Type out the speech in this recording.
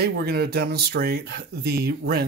We're going to demonstrate the rinse.